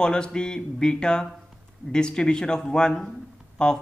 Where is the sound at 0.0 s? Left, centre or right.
Centre.